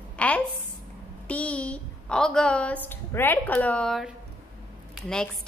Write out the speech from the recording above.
S T, August, red color. Next.